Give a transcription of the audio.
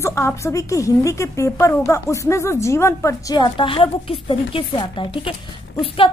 जो आप सभी के हिंदी के पेपर होगा उसमें जो जीवन परिचय आता है वो किस तरीके से आता है, ठीक है, उसका।